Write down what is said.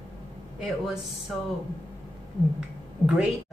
It was so great.